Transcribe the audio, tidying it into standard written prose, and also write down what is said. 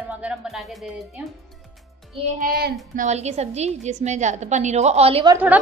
गर्मा गर्म बना के दे देती हूँ। ये है नवल की सब्जी जिसमें ज़्यादा पनीर होगा। ऑलिवर थोड़ा।